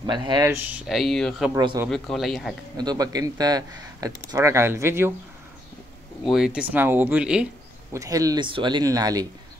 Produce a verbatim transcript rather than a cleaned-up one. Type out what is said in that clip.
ملهاش اي خبرة سابقة ولا اي حاجة. يا دوبك انت هتتفرج على الفيديو وتسمع هو بيقول إيه وتحل السؤالين اللي عليه.